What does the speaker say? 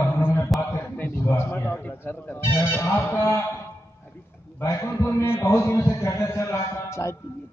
हम लोगों ने बात करके शुरुआत किया। आपका बैकुंठपुर में बहुत दिनों से चर्चा चल रहा था।